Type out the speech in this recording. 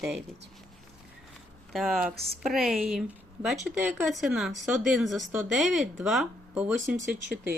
Так, спреї. Бачите, яка ціна? З 1 за 109, 2 по 84.